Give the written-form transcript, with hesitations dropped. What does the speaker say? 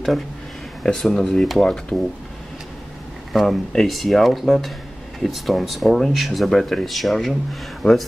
As soon as we plug to AC outlet, it turns orange, the battery is charging. Let's